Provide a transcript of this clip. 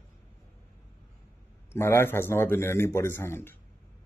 My life has never been in anybody's hand.